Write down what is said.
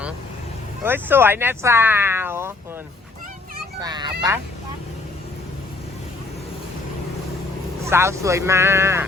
เฮ้ย สวยนะสาว สาวปะ สาวสวยมาก